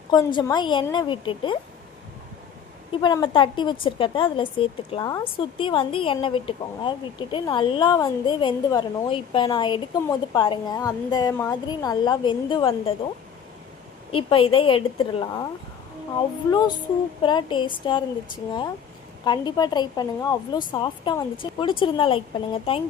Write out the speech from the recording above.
கொஞ்சமாக எண்ணெய் விட்டுட்டு இப்போ நம்ம தட்டி வச்சுருக்கிறத அதில் சேர்த்துக்கலாம். சுற்றி வந்து எண்ணெய் விட்டுக்கோங்க. விட்டுட்டு நல்லா வந்து வெந்து வரணும். இப்போ நான் எடுக்கும் போது பாருங்கள், அந்த மாதிரி நல்லா வெந்து வந்ததும் இப்போ இதை எடுத்துடலாம். அவ்வளோ சூப்பராக டேஸ்ட்டாக இருந்துச்சுங்க. கண்டிப்பாக ட்ரை பண்ணுங்கள். அவ்வளோ சாஃப்டாக வந்துச்சு. பிடிச்சிருந்தா லைக் பண்ணுங்கள். Thank.